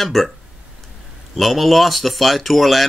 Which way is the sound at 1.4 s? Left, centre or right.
Centre.